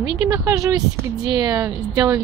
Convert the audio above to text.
Миге нахожусь, где сделали